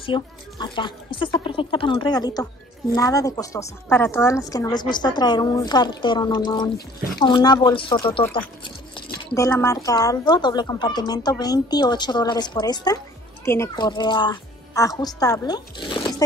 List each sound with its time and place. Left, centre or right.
0.0 s a woman's voice: centre